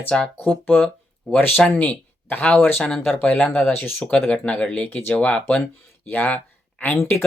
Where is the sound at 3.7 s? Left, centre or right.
Left.